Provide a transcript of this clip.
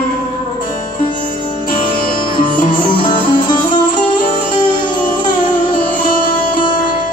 (no speech)